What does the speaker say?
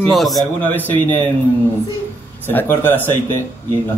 Sí, porque algunas veces vienen, se les corta el aceite y nos